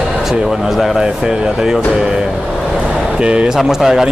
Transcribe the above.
Sí, bueno, es de agradecer, ya te digo que esa muestra de cariño.